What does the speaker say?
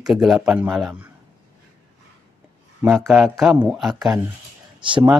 Kegelapan malam. Maka kamu akan semakin